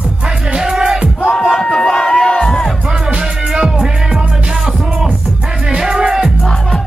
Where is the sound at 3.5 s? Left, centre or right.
Centre.